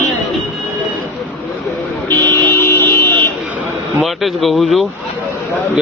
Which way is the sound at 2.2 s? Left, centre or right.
Left.